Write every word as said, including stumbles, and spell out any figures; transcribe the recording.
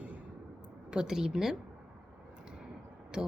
Потрібне, то.